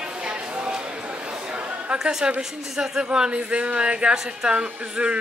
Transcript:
Arkadaşlar 5. Cadde Fuarı'nı izledim ve gerçekten.